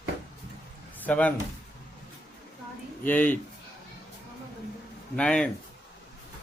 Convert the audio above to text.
7, 8, 9.